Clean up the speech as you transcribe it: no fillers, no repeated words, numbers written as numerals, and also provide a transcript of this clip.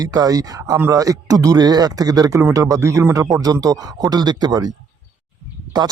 তাই আমরা একটু দূরে 1 থেকে 1.5 কিলোমিটার বা 2 কিলোমিটার পর্যন্ত হোটেল দেখতে পারি।